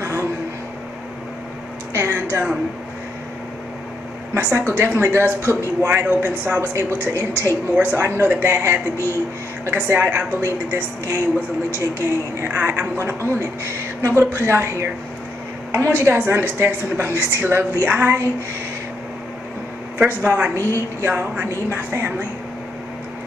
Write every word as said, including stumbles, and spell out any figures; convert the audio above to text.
Um, and um, my cycle definitely does put me wide open, so I was able to intake more. So I know that that had to be, like I said, I, I believe that this gain was a legit gain, and I, I'm gonna own it. And I'm gonna put it out here. I want you guys to understand something about Miss T Lovely. I, first of all, I need y'all. I need my family.